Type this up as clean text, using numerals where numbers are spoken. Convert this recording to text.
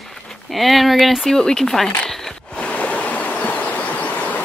And we're gonna see what we can find.